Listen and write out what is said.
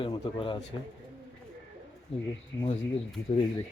মতো করা আছে। এই যে মসজিদের ভিতরে।